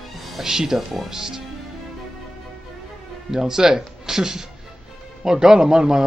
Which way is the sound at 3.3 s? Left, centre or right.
Centre.